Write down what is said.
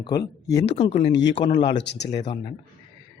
Uncle, ఎందుకు uncle నేను ఈ కోణంలో ఆలోచించలేదు అన్నాడు.